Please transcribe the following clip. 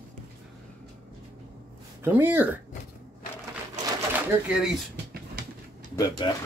Come here. Here, kitties. Bet Batman.